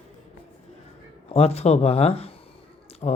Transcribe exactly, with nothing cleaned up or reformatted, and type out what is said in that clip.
অথবা।